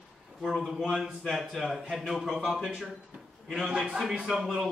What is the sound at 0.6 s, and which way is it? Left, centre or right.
A man's voice, centre.